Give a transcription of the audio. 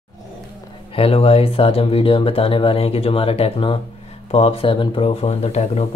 Hello guys, आज हम video में बताने वाले हैं कि जो हमारा Tecno Pop 7 Pro phone, तो टेक्नो।